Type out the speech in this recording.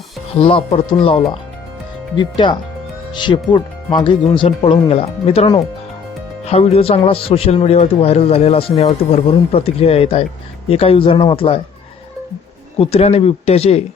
हल्ला परतून लावला. बिबट्या शेपूट मागे घेऊन सण पळून गेला. मित्रांनो, हा व्हिडिओ चांगला सोशल मीडियावरती व्हायरल झालेला असून यावरती भरभरून प्रतिक्रिया येत आहेत. एका युजरनं म्हटलं आहे, कुत्र्याने बिबट्याचे.